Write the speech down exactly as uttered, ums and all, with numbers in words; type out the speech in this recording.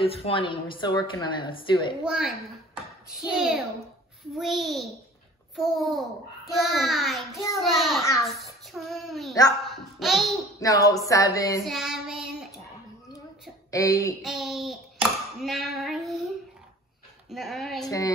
To twenty. We're still working on it. Let's do it. One, two, three, four, five, six, twenty, No. eight, No, seven, seven, eight, eight, nine, nine, ten.